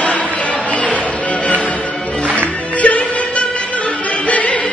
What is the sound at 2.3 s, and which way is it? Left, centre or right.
Music, left.